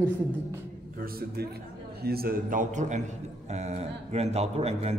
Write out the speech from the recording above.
Siddiq. Pir Siddiq, he is a daughter and granddaughter and.